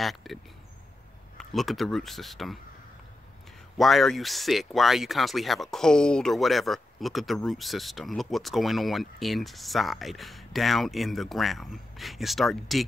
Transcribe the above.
Acted. Look at the root system. Why are you sick? Why are you constantly have a cold or whatever? Look at the root system. Look what's going on inside, down in the ground, and start digging.